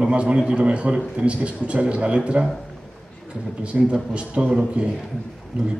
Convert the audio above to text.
Lo más bonito y lo mejor que tenéis que escuchar es la letra, que representa pues todo lo que.